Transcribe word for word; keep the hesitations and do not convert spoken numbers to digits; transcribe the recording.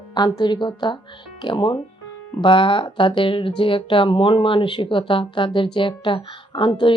আন্তরিকতা কেমন বা তাদের যে একটা মন মানসিকতা, তাদের যে একটা আন্তরিক।